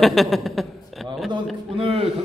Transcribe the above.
오늘.